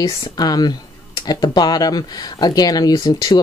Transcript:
At the bottom. Again, I'm using two.